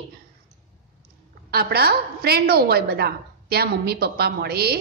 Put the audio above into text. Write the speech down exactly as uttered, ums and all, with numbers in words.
આપણા ફ્રેન્ડો હોય બધા, ત્યાં મમ્મી પપ્પા મળે.